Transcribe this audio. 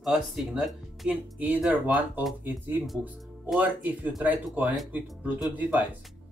a signal in either one of its inputs or if you try to connect with Bluetooth device.